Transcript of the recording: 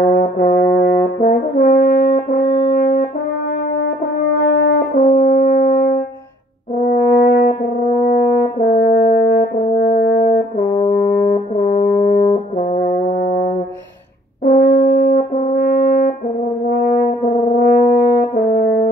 (no speech)